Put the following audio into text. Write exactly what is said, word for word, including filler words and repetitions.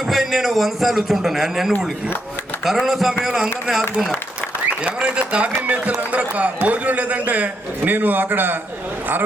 నేను వంద సార్లు వచ్చి ఉంటాను అన్ని అన్ని ఊళ్ళకి. కరోనా సమయంలో అందరినీ ఆదుకున్నా. ఎవరైతే తాపీ మేస్త్రులు అందరూ కా- భోజనం లేదంటే నేను అక్కడ అరవై.